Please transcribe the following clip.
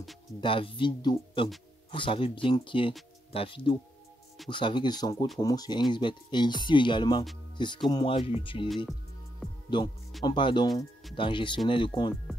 Davido 1. Vous savez bien qui est Davido. Vous savez que c'est son code promo sur 1xBet. Et ici également, c'est ce que moi j'ai utilisé. Donc, on part donc dans gestionnaire de compte.